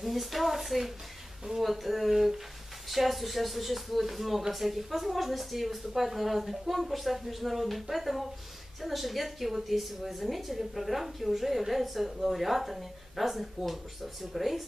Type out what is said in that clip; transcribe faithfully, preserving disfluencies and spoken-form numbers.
Администраций. Вот. э, К счастью, сейчас существует много всяких возможностей выступать на разных конкурсах международных, поэтому все наши детки, вот если вы заметили, в программке уже являются лауреатами разных конкурсов, всеукраинских.